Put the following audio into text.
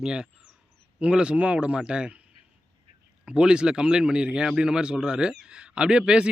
உங்களை சும்மா விட மாட்டேன், போலீஸில் கம்ப்ளைண்ட் பண்ணியிருக்கேன் அப்படின்ற மாதிரி சொல்கிறாரு. அப்படியே பேசி.